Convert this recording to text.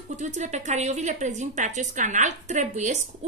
Cutiuțele pe care eu vi le prezint pe acest canal trebuiesc.